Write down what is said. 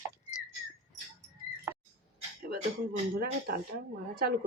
এবার দেখুন বন্ধুরা, আমি তালটা মারা চালু।